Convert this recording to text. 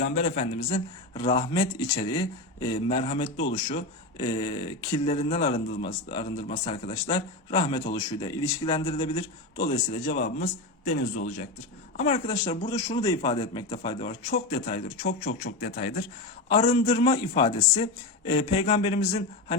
Peygamber Efendimizin rahmet içeriği, merhametli oluşu, kirlerinden arındırması arkadaşlar rahmet oluşuyla ilişkilendirilebilir. Dolayısıyla cevabımız Denizli olacaktır. Ama arkadaşlar burada şunu da ifade etmekte fayda var. Çok detaydır, çok çok çok detaydır. Arındırma ifadesi Peygamberimizin hani